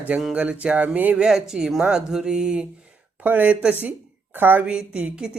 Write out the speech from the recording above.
जंगलच्या मेव्याची माधुरी, फळे तशी खावी ती किती.